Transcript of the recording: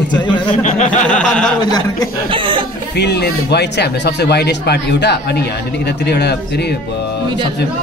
Fill length wide चाहिँ हामीलाई सबसे वाइडेस्ट पार्ट एउटा, अनि यहाँनिर यतातिर एउटा के अरे सबसे।